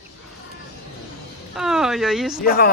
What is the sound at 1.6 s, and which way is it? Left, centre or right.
Speech, centre.